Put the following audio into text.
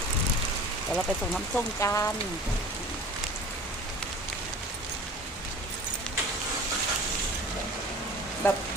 เดี๋ยวเราไปส่งน้ำส้มกัน แบบ